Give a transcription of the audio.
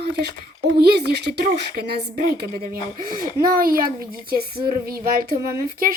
Chociaż, o, jest jeszcze troszkę, na zbrojkę będę miał. No i jak widzicie, survival to mamy w kieszeni.